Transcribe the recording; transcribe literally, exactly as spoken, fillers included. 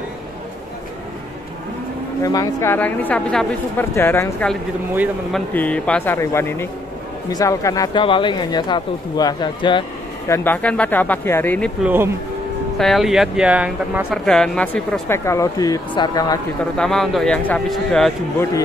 Memang sekarang ini sapi-sapi super jarang sekali ditemui teman-teman di pasar hewan ini. Misalkan ada paling hanya satu dua saja. Dan bahkan pada pagi hari ini belum saya lihat yang termasuk dan masih prospek kalau dibesarkan lagi, terutama untuk yang sapi sudah jumbo di.